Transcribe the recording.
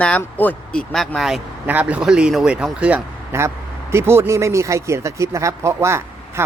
น้ำโอ้ยอีกมากมายนะครับ แล้วก็รีโนเวทห้องเครื่องนะครับ ที่พูดนี่ไม่มีใครเขียนสคริปต์นะครับ เพราะว่า